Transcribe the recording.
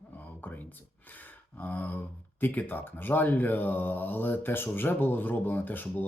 українців. Тільки так, на жаль, але те, що вже було зроблено, те, що було.